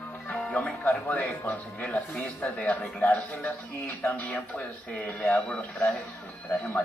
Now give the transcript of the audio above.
Yo me encargo de conseguir las pistas, de arreglárselas y también pues le hago los trajes, el traje.